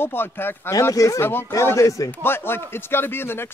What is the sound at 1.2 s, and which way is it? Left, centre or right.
Speech, left.